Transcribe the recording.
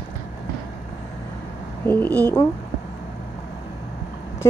Are you eating?